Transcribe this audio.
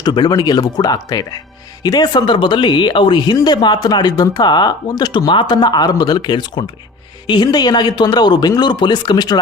ಬೆಳವಣಿಗೆ ಎಲ್ಲವೂ ಕೂಡ ಆಗ್ತಾ ಇದೆ. ಇದೇ ಸಂದರ್ಭದಲ್ಲಿ ಅವರು ಹಿಂದೆ ಮಾತನಾಡಿದ್ದಂಥ ಒಂದಷ್ಟು ಮಾತನ್ನ ಆರಂಭದಲ್ಲಿ ಕೇಳಿಸ್ಕೊಂಡ್ರಿ. ಈ ಹಿಂದೆ ಏನಾಗಿತ್ತು ಅಂದ್ರೆ, ಅವರು ಬೆಂಗಳೂರು ಪೊಲೀಸ್ ಕಮಿಷನರ್.